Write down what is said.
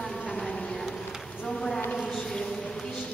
Santa Maria. Zongorán kísér Kis.